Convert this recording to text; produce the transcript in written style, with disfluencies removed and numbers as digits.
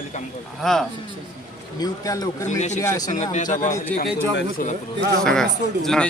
हा. नियुक्त्या लवकर मिळतील या आशेने आमच्याकडे जे काही जॉब होतं ते जॉब आम्ही सोडून.